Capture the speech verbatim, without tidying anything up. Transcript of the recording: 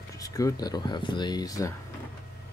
Which is good. That'll have these uh,